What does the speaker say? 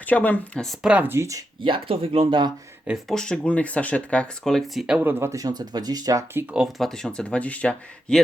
Chciałbym sprawdzić, jak to wygląda w poszczególnych saszetkach z kolekcji Euro 2020 Kick Off 2021.